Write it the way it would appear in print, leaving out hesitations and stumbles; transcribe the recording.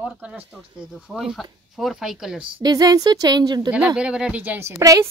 Four colours ತೋರಿಸ್ತಾ ಇದ್ದು, 4-5 colours. Designs change ఉంటుందా? ಬೇರೆ ಬೇರೆ ಡಿಸೈನ್ಸ್ ಇದೆ. ಪ್ರೈಸ್?